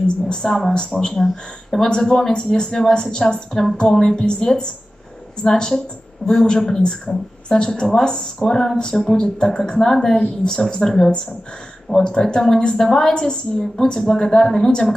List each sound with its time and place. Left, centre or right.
0.0 s speech: centre